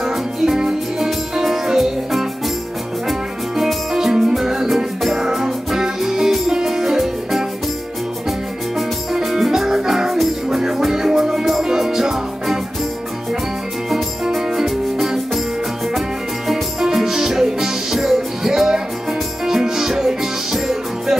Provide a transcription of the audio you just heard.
Easy. You mellow down easy. Mellow down easy when you really wanna blow your top. You shake, shake here. You shake, shake there.